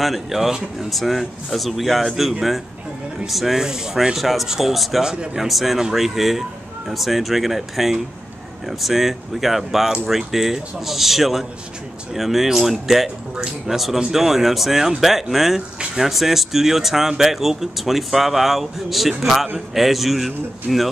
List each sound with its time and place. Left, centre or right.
0.0 s speech: centre
5.0 s speech: centre
5.4 s speech: centre